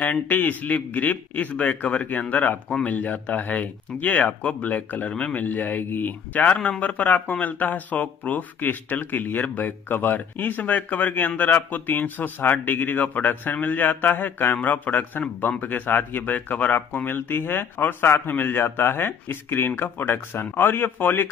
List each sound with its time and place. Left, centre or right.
0.0 s a man's voice: left